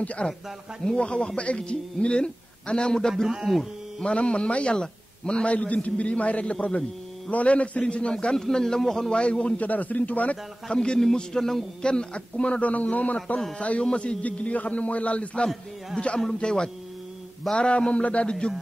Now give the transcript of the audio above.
Ci arab mu wax a wax ba egg ci ni leen ana mudabbirul umur, maanaam man maay yàlla, man maay lijjanti mbir yi, maay régler problème yi. Loolee nag sëriñ si ñoom gàntu nañ la mu waxoon, waaye waxuñ ca dara. Sëriñ Tuubaa nag xam ngeen ni mësuta nangu kenn ak ku mën a doon ak noo mën a toll, saa yoo masee jéggi li nga xam ne mooy laal lislaam, du ca am lu mu cay waaj. Baaraamam la daal di jóg.